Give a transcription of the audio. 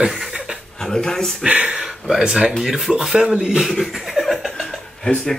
Hallo guys. Wij zijn hier de Vlog Family. Hashtag.